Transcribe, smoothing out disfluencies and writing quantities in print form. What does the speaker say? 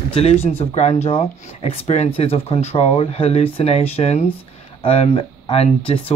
Delusions of grandeur, experiences of control, hallucinations, and